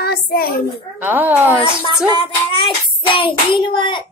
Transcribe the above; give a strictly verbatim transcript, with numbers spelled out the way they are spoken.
ساهلين. آه شفتوا؟ المقادير ساهلين.